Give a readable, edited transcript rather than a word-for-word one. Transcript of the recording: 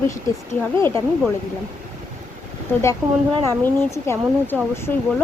বেশি টেস্টি হবে, এটা আমি বলে দিলাম। তো দেখো বন্ধুরা, নামিয়ে নিয়েছি, কেমন হয়েছে অবশ্যই বলো।